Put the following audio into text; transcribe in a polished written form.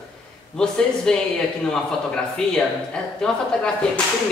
Vocês veem aqui numa fotografia, tem uma fotografia aqui primeiro.